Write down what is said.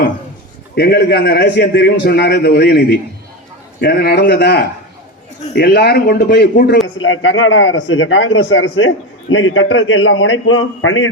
எங்களுக்கு அந்த ரகசியம் தெரியும்னு சொன்னாரு இந்த உதயநிதி. அது நடந்ததா? எல்லாரும் கொண்டு போய் கூட்டுறவு கர்நாடகா அரசு, காங்கிரஸ் அரசு இன்னைக்கு கட்டுறதுக்கு எல்லா முனைப்பும் பண்ணி.